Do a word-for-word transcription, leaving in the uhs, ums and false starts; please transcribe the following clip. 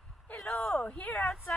Hello, here outside.